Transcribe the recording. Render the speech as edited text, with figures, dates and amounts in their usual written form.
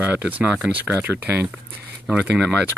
But it's not going to scratch your tank. The only thing that might